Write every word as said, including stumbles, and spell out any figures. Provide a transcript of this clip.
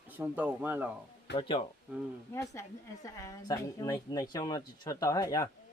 Xong tàu mà lò. Đó chỗ. Ừ. Này này xong nó chỉ cho tao hết ya.